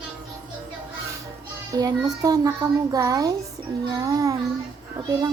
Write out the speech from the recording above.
Ayan, musta na kamo, guys? Ayan. Okay lang.